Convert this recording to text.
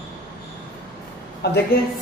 अब देखिए।